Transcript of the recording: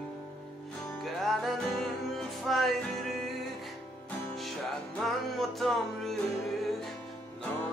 Gana nwng phai rwrwk, sakmang motom rwrwk.